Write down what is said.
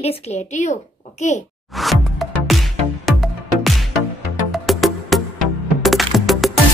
It is clear to you. Okay.